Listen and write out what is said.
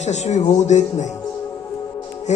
यशस्वी होऊ देत नाही. हे.